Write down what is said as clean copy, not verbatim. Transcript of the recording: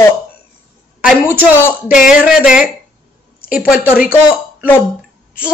Hay mucho DRD y Puerto Rico, los,